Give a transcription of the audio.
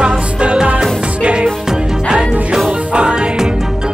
Across the landscape, and you'll find.